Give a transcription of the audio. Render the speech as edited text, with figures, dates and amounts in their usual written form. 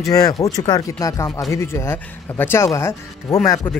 जो है हो चुका है और कितना काम अभी भी जो है बचा हुआ है, तो वो मैं आपको।